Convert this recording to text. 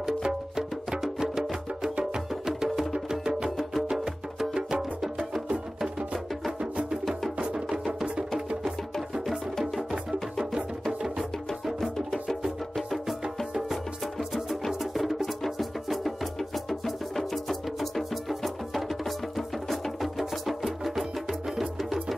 (no speech)